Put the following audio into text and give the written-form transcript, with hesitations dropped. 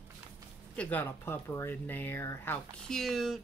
You got a pupper in there. How cute.